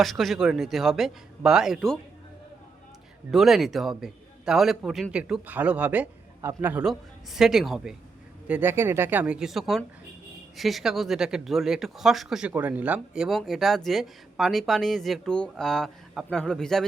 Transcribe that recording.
খসখসে করে নিতে হবে বা একটু ডলে নিতে হবে, তাহলে পুডিংটা একটু ভালোভাবে আপনার হলো সেটিং হবে। তো দেখেন এটাকে আমি কিছুক্ষণ শীষ কাগজ এটাকে ডলে একটু খসখসে করে নিলাম এবং এটা যে পানি পানি যে একটু আপনার হলো ভিজা।